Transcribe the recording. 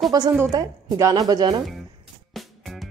को पसंद होता है गाना बजाना?